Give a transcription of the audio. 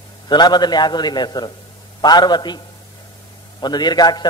ಸುಲಭದಲ್ಲಿ ಆಗುವುದಿಲ್ಲ ಹೆಸರು. ಪಾರ್ವತಿ ಒಂದು ದೀರ್ಘಾಕ್ಷರ.